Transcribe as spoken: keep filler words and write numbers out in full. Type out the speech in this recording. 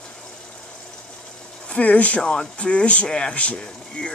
Fish on fish action. Yeah.